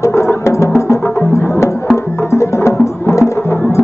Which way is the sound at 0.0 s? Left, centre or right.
Left.